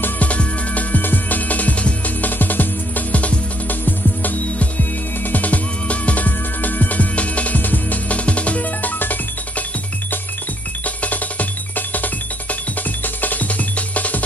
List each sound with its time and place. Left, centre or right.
0.0 s music: left
11.0 s music: left